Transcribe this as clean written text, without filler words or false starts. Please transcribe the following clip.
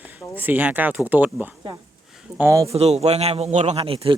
459ถูกโตดบ่ จ้ะ อ๋อถูกว่าไงงวดว่างหันนี่ถือ